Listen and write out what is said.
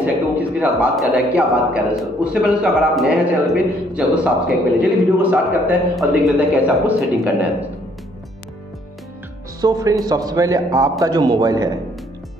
सकते हो किसके साथ बात कर रहा है, क्या बात कर रहा है। उससे पहले दोस्तों अगर आप नए हैं चैनल पे, चैनल को सब्सक्राइब कर लीजिए। चलिए वीडियो को स्टार्ट करते हैं और देख लेते हैं कैसे आपको सेटिंग करना है। सो फ्रेंड्स, सबसे पहले आपका जो मोबाइल है